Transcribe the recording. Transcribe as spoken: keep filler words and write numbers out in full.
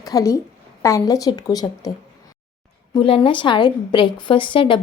खाली पॅनला चिटकू शकते. मुलांना शाळेत ब्रेकफास्टच्या डब्यात.